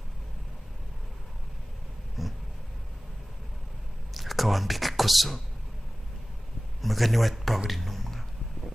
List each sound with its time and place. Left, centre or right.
2.2 s a sound: centre
4.1 s speech: centre
6.8 s a man's voice: centre